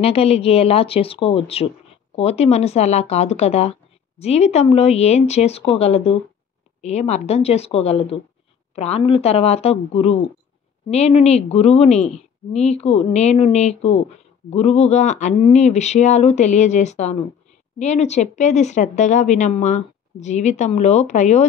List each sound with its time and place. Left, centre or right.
0.0 s a woman's voice: left